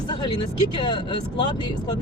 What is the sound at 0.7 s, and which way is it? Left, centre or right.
Speech, centre.